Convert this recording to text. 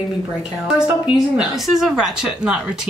Me break out. So I stopped using that. This is a ratchet nut routine.